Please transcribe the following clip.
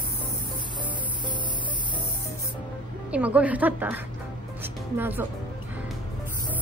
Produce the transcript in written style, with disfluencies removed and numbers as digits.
今5秒経った。謎。